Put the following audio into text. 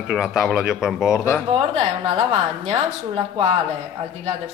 Una tavola di open board. Open board è una lavagna sulla quale, al di là del